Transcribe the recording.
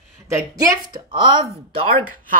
The Gift of Dark.